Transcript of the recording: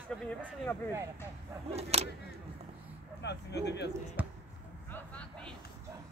Că bine, vezi că vine la primit. Maxim eu de viață.